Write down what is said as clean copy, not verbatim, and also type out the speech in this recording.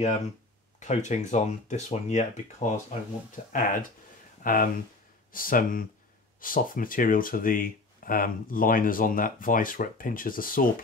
coatings on this one yet because I want to add some soft material to the liners on that vise where it pinches the saw.